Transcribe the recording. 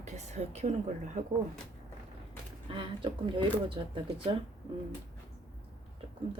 이렇게 해서 키우는 걸로 하고, 아, 조금 여유로워졌다, 그죠? 조금 더.